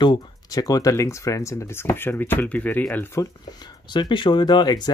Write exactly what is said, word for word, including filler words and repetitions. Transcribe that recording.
to check out the links, friends, in the description, which will be very helpful. So let me show you the exact.